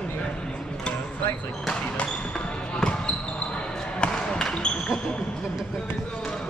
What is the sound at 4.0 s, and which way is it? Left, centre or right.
Basketball bounce, left.